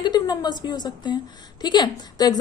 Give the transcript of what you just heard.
Negative numbers भी हो सकते हैं, ठीक है। तो।